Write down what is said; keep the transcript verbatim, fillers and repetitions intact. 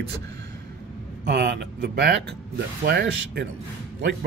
On the back that flash and a light.